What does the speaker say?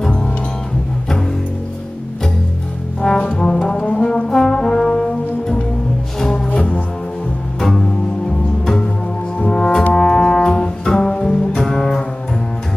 (no speech)